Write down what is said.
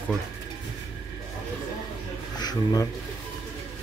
Koy. Şunlar.